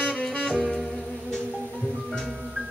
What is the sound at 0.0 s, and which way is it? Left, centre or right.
Saxophone, centre.